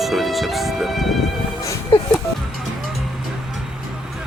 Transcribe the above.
Söyleyeceğim sizlere.